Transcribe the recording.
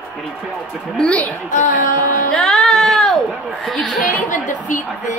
And he fails to connect with anything that time. No! You can't even defeat this.